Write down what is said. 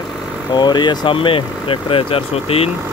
और ये सामने ट्रैक्टर है 403।